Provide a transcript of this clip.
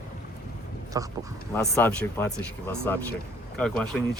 Васапчик, пацички, васапчик. Как ваше ничего?